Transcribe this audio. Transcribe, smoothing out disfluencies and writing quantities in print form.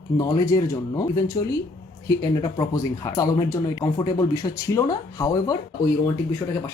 নলেজের জন্য eventually he ended up proposing her. সালোমের জন্য কমফোর্টেবল বিষয় ছিল না, হাউএভার ওই রোমান্টিক বিষয়টাকে পাশে।